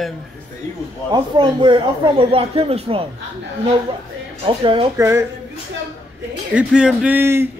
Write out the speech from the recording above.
I'm from where Rakim is from. You know, okay. EPMD.